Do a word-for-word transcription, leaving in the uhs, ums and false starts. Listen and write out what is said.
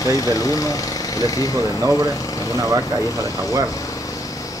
Seis del uno, él es hijo de Nobre, es una vaca hija de Jaguar.